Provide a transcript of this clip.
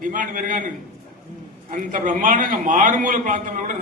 Demand పెరగాని అంత బ్రహ్మాండంగా మారుమూల ప్రాంతంలో కూడా.